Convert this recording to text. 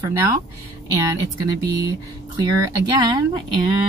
From now, and it's going to be clear again. And